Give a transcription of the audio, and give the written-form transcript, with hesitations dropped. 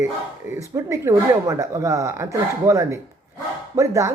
స్పుట్నిక్ని వదిలేమన్నమాట, ఒక అంతరిక్ష గోళాన్ని. మరి దాని.